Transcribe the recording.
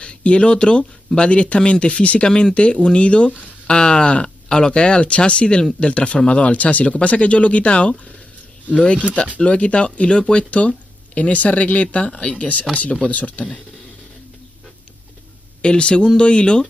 Y el otro va directamente físicamente unido a lo que es al chasis del transformador, al chasis. Lo que pasa es que yo lo he quitado, lo he quitado y lo he puesto en esa regleta. Ay, a ver si lo puedo sostener. El segundo hilo.